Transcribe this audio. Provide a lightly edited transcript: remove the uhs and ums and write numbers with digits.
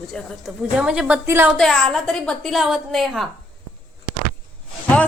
पूजा करतो. पूजा म्हणजे बत्ती लावतोय. आला तरी बत्ती लावत नाही हा. हो.